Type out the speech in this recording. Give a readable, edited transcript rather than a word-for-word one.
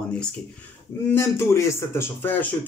Néz ki. Nem túl részletes a felső.